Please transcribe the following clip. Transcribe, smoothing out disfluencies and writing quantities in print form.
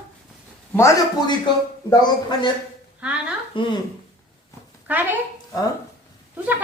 माझ्या पोरी का दवाखान्यात. हा ना? हम्म. का रे? हा? तुझ्या.